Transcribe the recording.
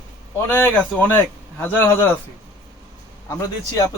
অনেক আছে, অনেক হাজার হাজার আছে। আমরা দিচ্ছি।